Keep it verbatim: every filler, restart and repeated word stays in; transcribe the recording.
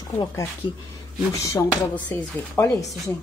Vou colocar aqui no chão pra vocês verem. Olha isso, gente.